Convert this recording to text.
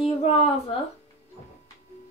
You rather?